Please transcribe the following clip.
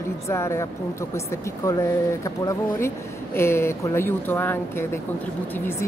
Realizzare appunto queste piccole capolavori e con l'aiuto anche dei contributi visivi.